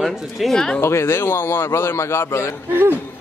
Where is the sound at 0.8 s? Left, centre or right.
Left.